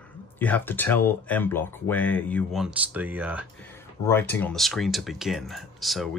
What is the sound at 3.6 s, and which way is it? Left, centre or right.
Speech, centre.